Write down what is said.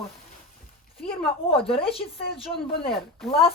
Фірма, о, до речі, це Джон Бонер.